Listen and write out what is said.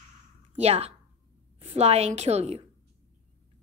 Yeah, fly and kill you.